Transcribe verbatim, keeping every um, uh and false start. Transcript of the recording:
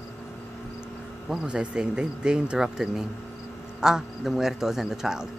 What was I saying? They, they interrupted me. Ah, the muertos and the child.